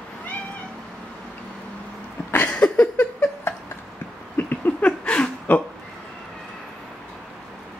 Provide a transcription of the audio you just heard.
Oh.